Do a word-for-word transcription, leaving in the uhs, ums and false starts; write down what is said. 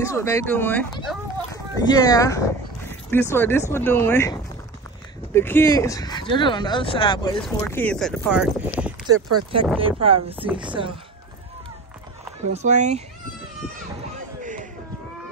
This what they doing. Yeah, this what this what doing. The kids, they're on the other side, but it's more kids at the park to protect their privacy. So, you swing.